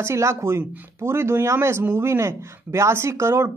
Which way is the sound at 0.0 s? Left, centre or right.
Right.